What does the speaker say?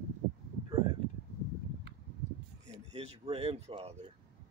Draft. And his grandfather